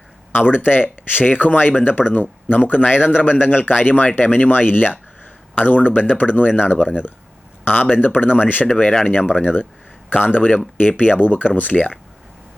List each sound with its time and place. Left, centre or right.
0.3 s speech: left